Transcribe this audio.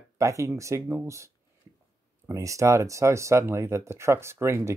backing signals, and he started so suddenly that the truck screamed.